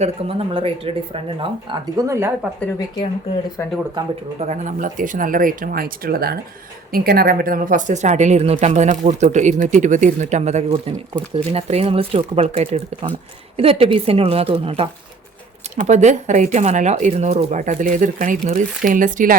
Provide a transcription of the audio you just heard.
എടുക്കുമ്പോൾ നമ്മൾ rate different ഉണ്ടാവും. അധികമൊന്നുമില്ല, 10 രൂപയ്ക്ക് നമുക്ക് ഡിഫറൻറ്റ് കൊടുക്കാൻ പറ്റുള്ളൂ കേട്ടോ. കാരണം നമ്മൾ അത്യാവശ്യം നല്ല റേറ്റിന് വാങ്ങിച്ചിട്ടുള്ളതാണ്. നിങ്ങൾക്ക് തന്നെ അറിയാൻ പറ്റും, നമ്മൾ ഫസ്റ്റ് സ്റ്റാർട്ടിങ്ങിൽ 250-നൊക്കെ കൊടുത്തിട്ട് 220, 250-ഒക്കെ കൊടുത്തത്. പിന്നെ അത്രയും നമ്മൾ സ്റ്റോക്ക് ബൾക്കായിട്ട് എടുത്തിട്ടുണ്ട്. ഇത് ഒറ്റ പീസ് തന്നെ ഉള്ളൂ തോന്നുന്നു കേട്ടോ. അപ്പോൾ ഇത് റേറ്റ് ഞാൻ പറഞ്ഞല്ലോ 200 രൂപ കേട്ടോ. അതിലേത് എടുക്കണേ 200. Stainless steel.